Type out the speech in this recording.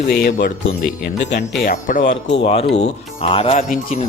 వేయబడుతుంది. ఎందుకంటే అప్పటి వరకు వారు ఆరాధించిన